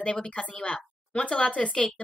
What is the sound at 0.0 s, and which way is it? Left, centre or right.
Speech, left.